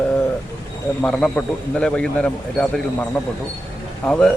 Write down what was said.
മരണപ്പെട്ടു. ഇന്നലെ വൈകുന്നേരം രാത്രിയിൽ മരണപ്പെട്ടു. അത്.